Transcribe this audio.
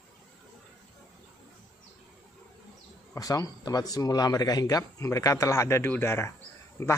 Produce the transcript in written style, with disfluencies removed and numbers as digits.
Kosong, tempat semula mereka hinggap, mereka telah ada di udara. Entah.